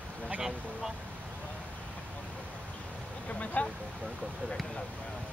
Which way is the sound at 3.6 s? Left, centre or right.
Left.